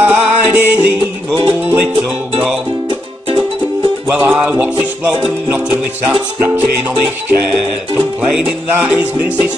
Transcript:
His evil little gob. Well, I watched this bloke monotonously sat scratching on his chair, complaining that his missus